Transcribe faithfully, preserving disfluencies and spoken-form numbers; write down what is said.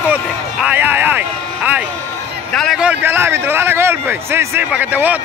Ay, ay, ay, ay. Dale golpe al árbitro, dale golpe. Sí, sí, para que te bote.